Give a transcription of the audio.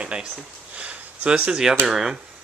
Nicely. So this is the other room.